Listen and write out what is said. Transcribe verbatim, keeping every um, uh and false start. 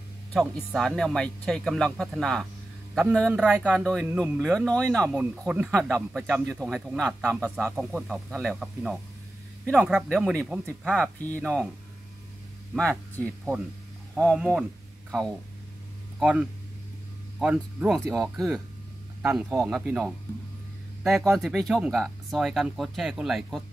ช่องอีสานแนวใหม่ชัยกำลังพัฒนาดำเนินรายการโดยหนุ่มเหลือน้อยหน้ามนคนหน้าดำประจำอยู่ทงไฮทงหน้าตามภาษาของคนเฒ่าท่านแล้วครับพี่น้อง พี่น้องครับเดี๋ยวมื้อนี้ผมสิพาพี่น้อง มาฉีดพ่นฮอร์โมนเข่า ก่อน ก่อนร่วงสิออกคือ ตั้งท้องครับพี่น้อง แต่ก่อนสิไปชมกะซอยกันกดแชร์กดไลค์กด